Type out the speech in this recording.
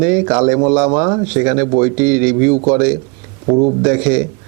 অনেক আলেম ওলামা সেখানে বইটি রিভিউ করে, প্রুফ দেখে।